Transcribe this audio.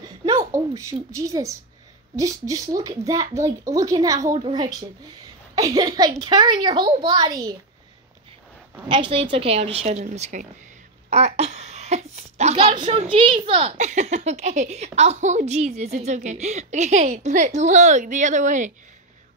No, oh shoot, Jesus. Just look at that, like, look in that whole direction. Like, turn your whole body. Actually, it's okay. I'll just show them the screen. All right. Stop. You gotta show Jesus. Okay, I'll hold Jesus. It's okay. Okay, look the other way.